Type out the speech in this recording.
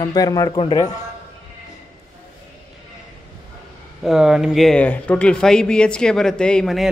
Compare ಮಾಡಿಕೊಂಡ್ರೆ ನಿಮಗೆ total 5 BHK ಬರುತ್ತೆ ಈ ಮನೆಯಲ್ಲಿ.